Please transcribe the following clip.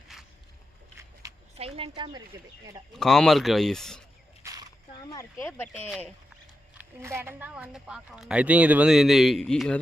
சைலண்டாக இருக்குது இடம். காமாக இருக்கு ஐஸ். காமாக இருக்கு. பட்டு இந்த இடம் தான் வந்து பார்க்க வந்து. I think இது வந்து இந்த.